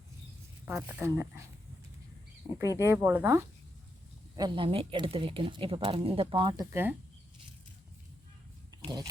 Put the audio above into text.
பார்த்துக்கோங்க. இப்போ இதே போல் தான் எல்லாமே எடுத்து வைக்கணும். இப்போ பாருங்கள், இந்த பாட்டுக்கு.